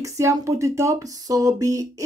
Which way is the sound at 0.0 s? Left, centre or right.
Right.